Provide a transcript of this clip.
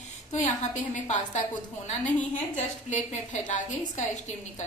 तो यहाँ पे हमें पास्ता को धोना नहीं है, जस्ट प्लेट में फैला के इसका स्टीम निकल।